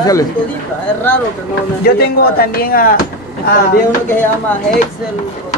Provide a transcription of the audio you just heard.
Sociales. Es raro que no me Yo tengo también a También uno que se llama Hazel.